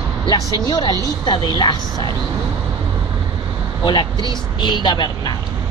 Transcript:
¿La señora Lita de Lázari o la actriz Hilda Bernard?